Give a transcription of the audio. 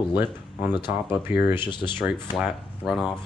Lip on the top up here is just a straight flat runoff.